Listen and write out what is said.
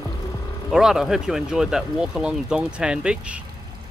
Alright, I hope you enjoyed that walk along Dongtan Beach.